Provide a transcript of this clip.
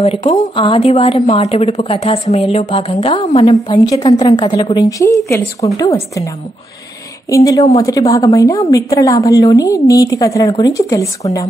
వరకు ఆదివారం ఆట విడుపు కథా సమయంలో భాగంగా మనం పంచతంత్రం కథల గురించి తెలుసుకుంటూ వస్తున్నాము. ఇందులో మొదటి భాగమైన మిత్రలాభంలోని నీతి కథలను గురించి తెలుసుకున్నాము.